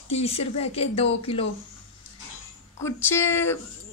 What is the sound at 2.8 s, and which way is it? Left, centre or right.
Speech, centre.